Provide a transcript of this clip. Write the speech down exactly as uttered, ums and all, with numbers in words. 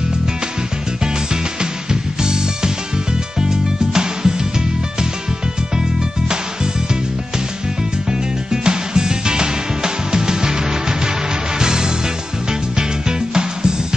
(no speech)